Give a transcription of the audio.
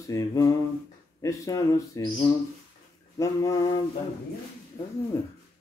סיבות, יש שלוש סיבות, למה... איך זה הולך?